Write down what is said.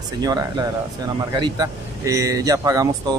Señora, la señora Margarita, ya pagamos todo.